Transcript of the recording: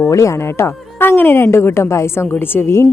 പൊളിയാണ് കേട്ടോ. അങ്ങനെ രണ്ടു കൂട്ടം പായസം കുടിച്ച് വീണ്ടും.